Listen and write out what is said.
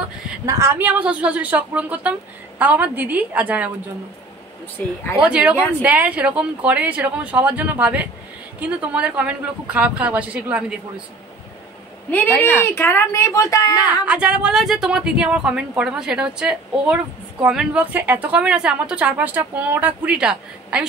না, আমি আমার শ্বশুর শাশুড়ির শখ পূরণ করতাম, তাও আমার দিদি আর জামাইবাবুর জন্য। ও যেরকম দেয় সেরকম করে, সেরকম সবার জন্য ভাবে। কিন্তু তোমাদের কমেন্টগুলো খুব খারাপ খারাপ আসে, সেগুলো আমি দিয়ে পড়েছি। नहीं, খারাপ নেই বলতা। না, আর যারা বলো যে তোমার দিদি আমার কমেন্ট পড়ে না, সেটা হচ্ছে ওর কমেন্ট বক্সে এত কমেন্ট আছে, আমার তো 4-5টা 15টা 20টা, আমি।